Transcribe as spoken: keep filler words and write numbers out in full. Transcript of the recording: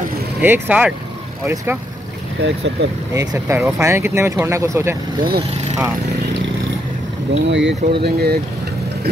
एक साठ। और इसका एक सत्तर। एक सत्तर। और फाइनल कितने में छोड़ना है, कुछ सोचा है? दोनों? हाँ दोनों ये छोड़ देंगे एक।